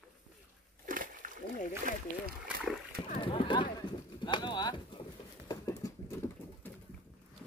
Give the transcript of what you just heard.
Bánh mì được 2 triệu. Lên luôn hả?